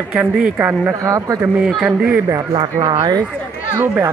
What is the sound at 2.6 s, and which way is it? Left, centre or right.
Speech, right.